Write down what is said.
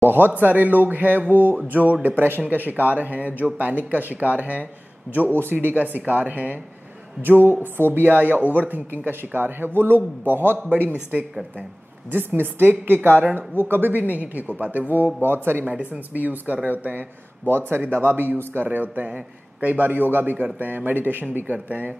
बहुत सारे लोग हैं वो जो डिप्रेशन का शिकार हैं, जो पैनिक का शिकार हैं, जो ओसीडी का शिकार हैं, जो फोबिया या ओवर थिंकिंग का शिकार है, वो लोग बहुत बड़ी मिस्टेक करते हैं, जिस मिस्टेक के कारण वो कभी भी नहीं ठीक हो पाते। वो बहुत सारी मेडिसिन्स भी यूज़ कर रहे होते हैं, बहुत सारी दवा भी यूज़ कर रहे होते हैं, कई बार योगा भी करते हैं, मेडिटेशन भी करते हैं।